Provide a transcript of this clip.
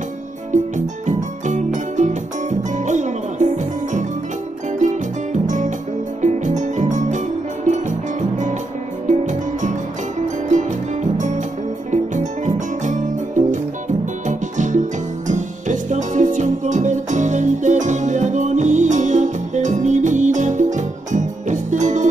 Óyelo nomás. Esta obsesión convertida en terrible agonía es mi vida. Este